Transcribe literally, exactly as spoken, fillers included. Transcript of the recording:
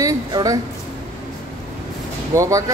എവിടെ ഗോപാക്ക?